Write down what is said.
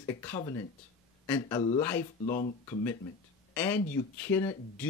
A covenant and a lifelong commitment. And you cannot do